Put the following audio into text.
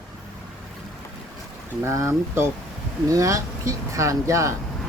น้ำตกเนื้อพิคานย่า